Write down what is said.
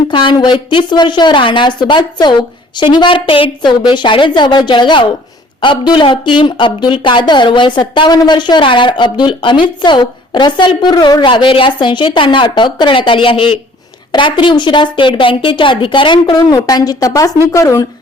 खान वय 30 वर्ष, राहणार सुभाष चौक, शनिवार पेठ, चौबे शाळेजवळ, जळगाव. अब्दुल हकीम अब्दुल कादर वय 57 वर्ष, राहणार अब्दुल अमित चौक, रसलपूर रोड, रावेर या संशयितांना अटक करण्यात आली आहे. रात्री उशिरा स्टेट बँकेच्या अधिकाऱ्यांकडून नोटांची तपासणी करून.